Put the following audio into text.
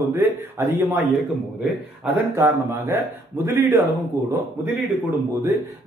வந்து அதிகமாக இருக்கும்போது அதன் காரணமாக முதலீடு அளவும் கூடும். முதலீடு கூடும்போது